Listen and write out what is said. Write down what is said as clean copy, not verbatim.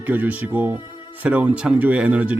지켜주시고 새로운 창조의 에너지를